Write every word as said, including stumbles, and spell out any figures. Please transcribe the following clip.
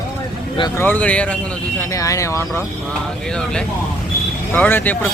Crowd కూడా ఏ రకంగా చూసండి, ఆయనే ఓనరు. ఏదో ఒకటిలే. క్రౌడ్ అయితే ఎప్పుడు.